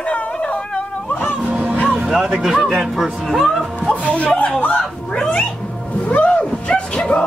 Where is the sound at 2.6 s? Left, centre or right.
Centre.